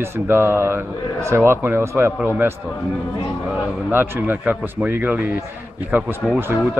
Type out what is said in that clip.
Mislim da se ovako ne osvaja prvo mesto. Način kako smo igrali i kako smo ušli u